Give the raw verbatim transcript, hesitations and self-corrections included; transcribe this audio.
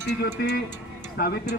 Jyoti Savitri.